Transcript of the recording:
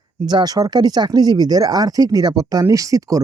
যা সরকারি চাকরিজীবীদের আর্থিক নিরাপত্তা নিশ্চিত করবে।